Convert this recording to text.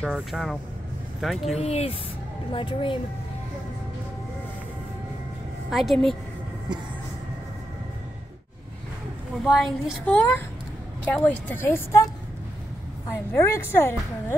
Our channel. Thank you. Please, my dream. Bye, Jimmy. We're buying these four. Can't wait to taste them. I am very excited for this.